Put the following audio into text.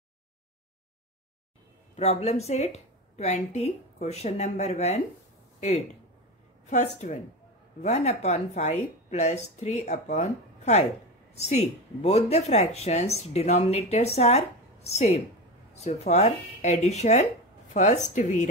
Problem set 20, question number 1, 8. First one, 1 upon 5 plus 3 upon 5. See, both the fractions denominators are same. So for addition, first we